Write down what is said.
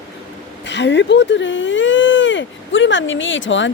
달보드레. 뿌리맘님이 저한테.